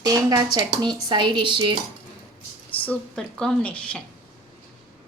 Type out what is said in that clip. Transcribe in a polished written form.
தேங்காய் chutney side dish. Super combination.